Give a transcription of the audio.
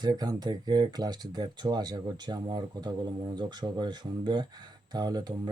যেখান থেকে ক্লাসটি দেখছো, আশা করছি আমার কথাগুলো মনোযোগ সহকারে শুনবে, তাহলে তোমরা।